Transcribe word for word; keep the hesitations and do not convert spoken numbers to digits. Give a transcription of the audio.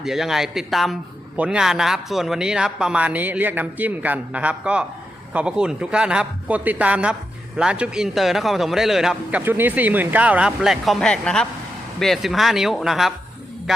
เดี๋ยวยังไงติดตามผลงานนะครับ ส่วนวันนี้นะครับประมาณนี้เรียกน้ำจิ้มกันนะครับ ก็ขอบพระคุณทุกท่านนะครับ กดติดตามนะครับ ร้านจุ๊บอินเตอร์นครปฐมมาได้เลยนะครับ กับชุดนี้ สี่หมื่นเก้าพัน นะครับ rack compact นะครับ เบส สิบห้า นิ้วนะครับ